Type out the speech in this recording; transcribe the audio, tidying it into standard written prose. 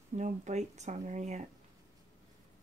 No bites on her yet.